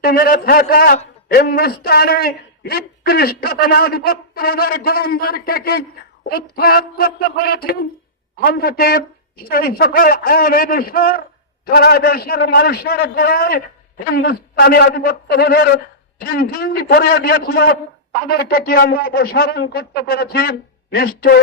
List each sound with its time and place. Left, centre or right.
0.0 s a man's voice: left